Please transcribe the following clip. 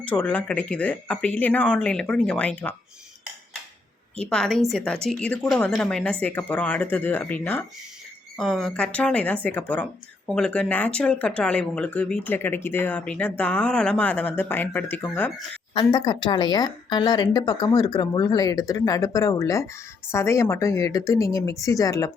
ஸ்டோர்லாம் கிடைக்கிது. அப்படி இல்லைன்னா ஆன்லைனில் கூட நீங்கள் வாங்கிக்கலாம். இப்போ அதையும் சேர்த்தாச்சு. இது கூட வந்து நம்ம என்ன சேர்க்க போகிறோம் அடுத்தது அப்படின்னா கற்றாழை தான் சேர்க்க போகிறோம். உங்களுக்கு நேச்சுரல் கற்றாழை உங்களுக்கு வீட்டில் கிடைக்கிது அப்படின்னா தாராளமாக அதை வந்து பயன்படுத்திக்கோங்க. அந்த கற்றாழையை நல்லா ரெண்டு பக்கமும் இருக்கிற முள்களை எடுத்துகிட்டு நடுப்புற உள்ள சதையை மட்டும் எடுத்து நீங்கள் மிக்சி ஜாரில்.